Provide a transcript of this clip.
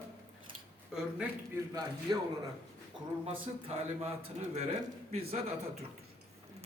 Örnek bir nahiye olarak kurulması talimatını veren bizzat Atatürk'tür.